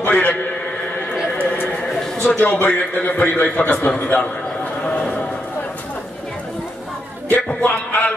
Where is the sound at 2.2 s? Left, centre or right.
Left.